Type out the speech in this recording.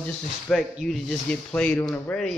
Just expect you to just get played on the radio.